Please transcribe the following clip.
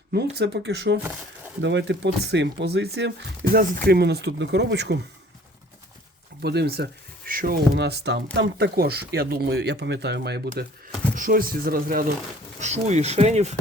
Ну, це поки що. Давайте по цим позиціям. І зараз відкриємо наступну коробочку. Подивимося, що у нас там. Там також, я думаю, я пам'ятаю, має бути щось із розряду шу і шенів.